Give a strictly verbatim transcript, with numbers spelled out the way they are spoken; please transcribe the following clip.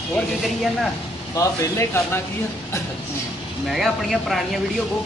ہور کی کری جاندا؟ با ویہلے، کرنا کی آ۔ میں کہیا اپنیاں پرانیاں ویڈیو بہت۔